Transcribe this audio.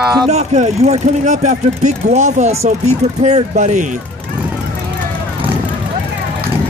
Kanaka, you are coming up after Big Guava, so be prepared, buddy.